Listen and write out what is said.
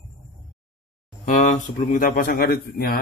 Sebelum kita pasang cartridge-nya,